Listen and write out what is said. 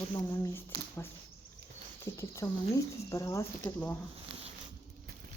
Одному місці ось. Тільки в цьому місці збереглася підлога.